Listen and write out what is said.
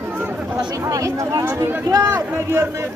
Положение есть? 5, наверное.